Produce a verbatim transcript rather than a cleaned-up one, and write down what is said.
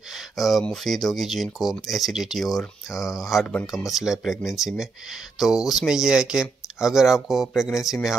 मुफीद होगी जिनको एसिडिटी और हार्ट बर्न का मसला है प्रेगनेंसी में। तो उसमें यह है कि अगर आपको प्रेगनेंसी में।